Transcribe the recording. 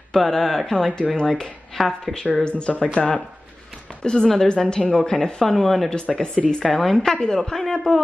But I kind of like doing like half pictures and stuff like that. This was another Zentangle kind of fun one of just like a city skyline. Happy little pineapple.